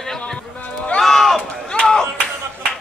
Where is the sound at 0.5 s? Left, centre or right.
Left.